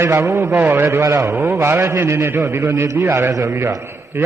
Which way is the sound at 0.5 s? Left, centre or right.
Right.